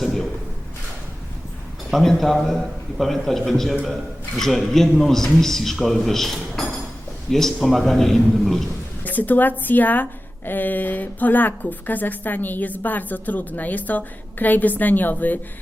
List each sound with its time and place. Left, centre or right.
0.0 s a sound: centre
1.9 s a man's voice: centre
9.0 s a woman's voice: left